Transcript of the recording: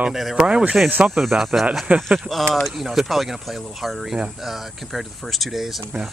Brian was saying something about that. You know, it's probably going to play a little harder even compared to the first 2 days, and